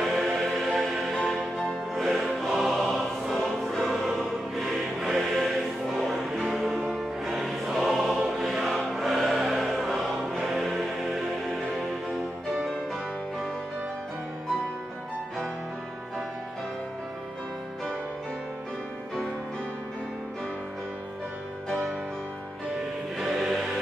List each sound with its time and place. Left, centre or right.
0.0 s music: centre
7.6 s choir: centre
8.4 s music: centre
23.1 s music: centre